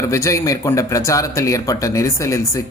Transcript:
விஜய் மேற்கொண்ட பிரச்சாரத்தில் ஏற்பட்ட நெரிசலில் சிக்கி